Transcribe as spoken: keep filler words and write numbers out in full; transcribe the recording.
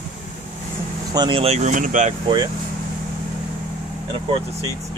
Plenty of leg room in the back for you. And of course the seats.